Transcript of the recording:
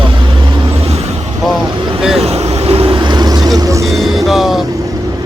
아, 근데 지금 여기가.